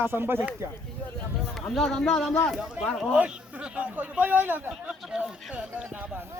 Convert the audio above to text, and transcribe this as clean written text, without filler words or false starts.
হাসান ভাই চারটা। আমদাদ আমদাদ আমদাদ।